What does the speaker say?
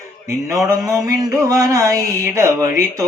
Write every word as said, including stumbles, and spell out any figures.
നിന്നോടൊന്നു മിണ്ടുവാനായി ഇടവഴി.